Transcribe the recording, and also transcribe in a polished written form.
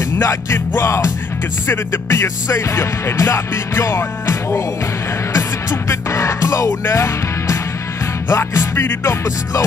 And not get robbed, considered to be a savior and not be God. Listen to the flow now. I can speed it up or slow.